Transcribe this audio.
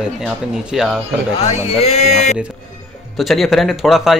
रहे थे, यहाँ पे नीचे आकर बैठे हैं बंदर, यहाँ पे देख। तो चलिए फ्रेंड थोड़ा सा।